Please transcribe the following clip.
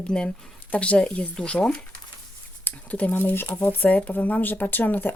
Także jest dużo. Tutaj mamy już owoce. Powiem Wam, że patrzyłam na te